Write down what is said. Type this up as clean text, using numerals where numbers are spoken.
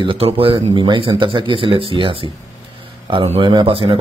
Esto lo puede mi maíz sentarse aquí y decirle si es así. A los 9 me apasioné.